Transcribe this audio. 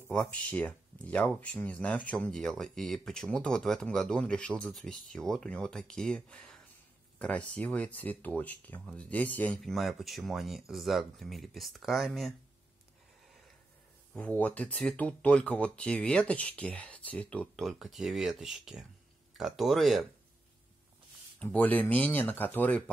Вообще. Я, в общем, не знаю, в чем дело. И почему-то вот в этом году он решил зацвести. Вот у него такие красивые цветочки. Вот здесь я не понимаю, почему они с загнутыми лепестками. Вот, и цветут только вот те веточки, которые более-менее, на которые